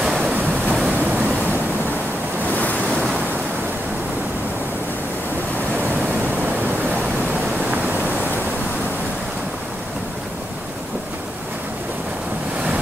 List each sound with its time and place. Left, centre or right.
0.0 s waves: centre
0.3 s waves: right
2.5 s waves: left